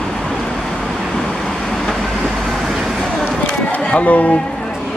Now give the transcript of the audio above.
Hello.